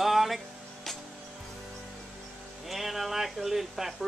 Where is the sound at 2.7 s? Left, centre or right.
Centre.